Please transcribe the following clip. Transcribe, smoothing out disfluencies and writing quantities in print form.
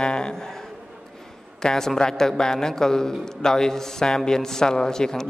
ការសម្រេចទៅបានហ្នឹងគឺដោយសារមានសិលជាខាង។